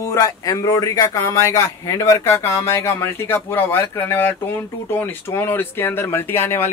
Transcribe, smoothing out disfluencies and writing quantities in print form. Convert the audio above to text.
पूरा एम्ब्रॉयडरी का काम आएगा, हैंडवर्क का काम आएगा, मल्टी का पूरा वर्क करने वाला, tone to tone stone और इसके अंदर मल्टी आने वाली।